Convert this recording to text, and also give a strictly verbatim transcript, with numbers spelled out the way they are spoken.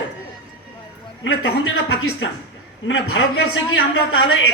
মানে তখন তো এটা পাকিস্তান, মানে ভারতবর্ষে কি আমরা তাহলে?